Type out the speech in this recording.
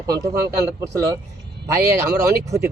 কণ্ঠ কান্দাত পড়ছিল, ভাই আমার অনেক ক্ষতি।